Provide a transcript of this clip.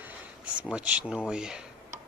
Смачної.